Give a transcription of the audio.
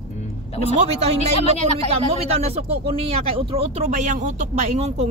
Mo bitaw hinlay mo Di sa man niya ko bitaw mo bitaw nasuko ko niya kay utro-utro ba iyang utok ba ingon ko.